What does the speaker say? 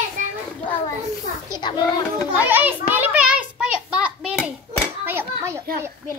Kita mau. Ayo, Ais, beli pe, Ais. Payo, beli. Payo, payo, payo, beli.